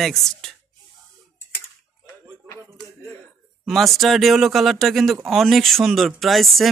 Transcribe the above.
Next mustard yellow কালারটা কিন্তু অনেক সুন্দর, প্রাইস সেম।